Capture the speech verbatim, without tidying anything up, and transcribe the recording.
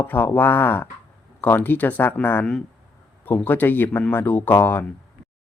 เพราะว่า ก่อนที่จะซักนั้น ผมก็จะหยิบมันมาดูก่อน